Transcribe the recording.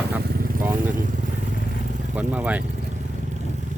ครับกองหนึ่ง ขนมาไว้